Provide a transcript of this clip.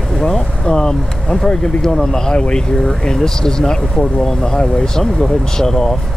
Well, I'm probably going to be going on the highway here, and this does not record well on the highway, so I'm going to go ahead and shut off.